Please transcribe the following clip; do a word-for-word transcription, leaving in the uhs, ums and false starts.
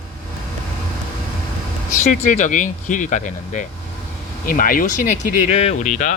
실질적인 길이가 되는데, 이 myosin의 길이를 우리가